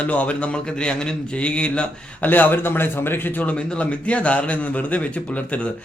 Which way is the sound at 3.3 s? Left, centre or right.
Left.